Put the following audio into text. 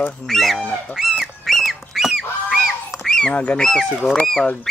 Wala na to. Mga ganito siguro pag